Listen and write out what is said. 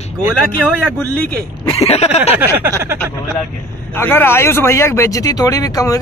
गोला के हो या गुल्ली के? गोला के। अगर आयुष भैया की बेइज्जती थोड़ी भी कम।